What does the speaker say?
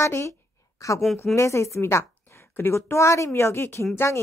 또아리 가공 국내에서 있습니다. 그리고 또아리 미역이 굉장히